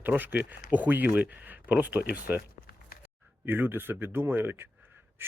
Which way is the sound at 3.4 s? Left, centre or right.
Right.